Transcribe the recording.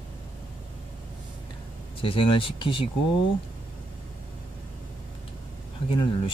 재생을 시키시고 확인을 누르시고.